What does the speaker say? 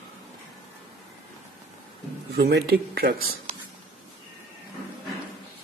Rheumatic drugs.